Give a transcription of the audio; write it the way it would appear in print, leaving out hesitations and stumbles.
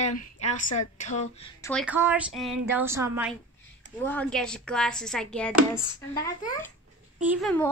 Also toy cars, and those are my longest glasses I get this. Even more.